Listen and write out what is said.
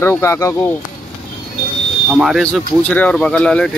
काका को हमारे से पूछ रहे और बगल वाले।